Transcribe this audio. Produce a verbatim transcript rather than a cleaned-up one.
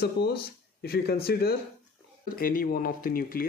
Suppose if you consider any one of the nucleus.